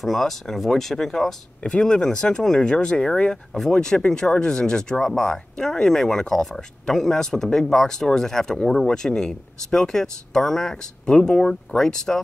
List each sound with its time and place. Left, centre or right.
0.0 s speech: centre